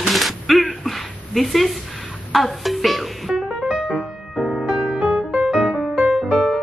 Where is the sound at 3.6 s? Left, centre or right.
Right.